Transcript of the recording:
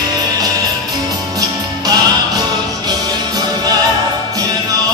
I was looking for love in